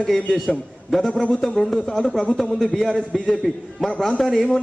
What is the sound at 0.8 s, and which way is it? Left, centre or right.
A man's voice, centre.